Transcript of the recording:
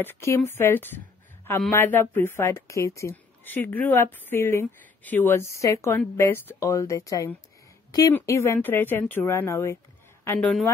Kim felt her mother preferred Katie. She grew up feeling she was second best all the time. Kim even threatened to run away, and on